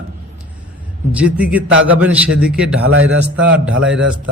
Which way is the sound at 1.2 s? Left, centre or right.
Centre.